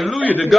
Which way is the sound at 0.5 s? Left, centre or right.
Centre.